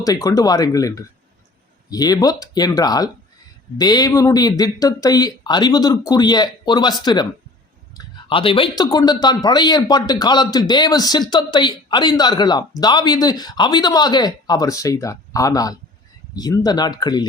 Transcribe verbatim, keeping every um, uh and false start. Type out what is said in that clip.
கொண்டு வாருங்கள் என்று. ஏபோத் என்றால் தேவனுடைய திட்டத்தை அறிவதற்குரிய ஒரு வஸ்திரம். அதை வைத்துக்கொண்டு தான் பழைய ஏற்பாட்டு காலத்தில் தேவ சித்தத்தை அறிந்தார்களாம். தாவீது அவ்விதமாக அவர் செய்தார். ஆனால் இந்த நாட்களில்.